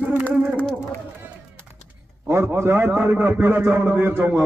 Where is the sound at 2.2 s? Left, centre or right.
Right.